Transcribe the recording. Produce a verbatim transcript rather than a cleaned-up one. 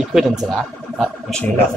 Quid into that. That machine.